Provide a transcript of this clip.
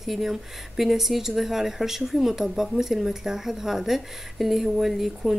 Epithelium بنسيج ظهاري حرشفي مطبق، مثل ما تلاحظ هذا اللي هو اللي يكون.